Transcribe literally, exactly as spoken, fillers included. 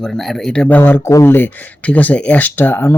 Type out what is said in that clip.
পারেন। আর এটা ব্যবহার করলে, ঠিক আছে, অ্যাশটা।